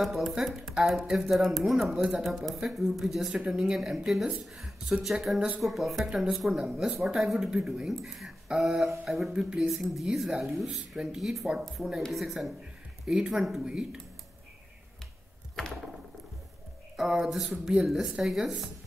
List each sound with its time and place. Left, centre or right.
0.2 s a woman's voice: centre
16.9 s a woman's voice: centre